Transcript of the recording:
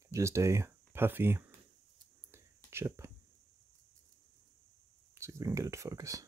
Just a puffy chip. Let's see if we can get it to focus.